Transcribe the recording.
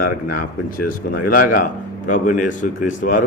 జ్ఞాపకం చేసుకుందాం. ఇలాగా ప్రభువైన యేసుక్రీస్తు వారు.